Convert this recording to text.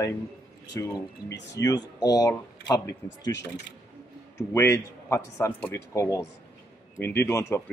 To misuse all public institutions to wage partisan political wars. We indeed want to appreciate.